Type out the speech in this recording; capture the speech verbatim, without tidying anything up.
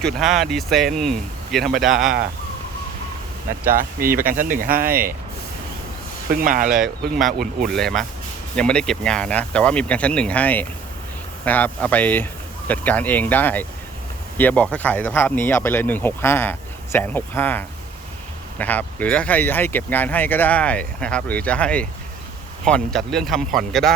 จุดห้า ดีเซลเกียร์ธรรมดา นะจ๊ะ มีประกันชั้นหนึ่งให้ เพิ่งมาเลย เพิ่งมาอุ่นๆเลยมะ ยังไม่ได้เก็บงานนะ แต่ว่ามีประกันชั้นหนึ่งให้นะครับ เอาไปจัดการเองได้ เฮียบอกถ้าขายสภาพนี้เอาไปเลยหนึ่งหกห้าแสนหกห้านะครับ หรือถ้าใครจะให้เก็บงานให้ก็ได้นะครับ หรือจะให้ผ่อนจัดเรื่องทำผ่อนก็ได้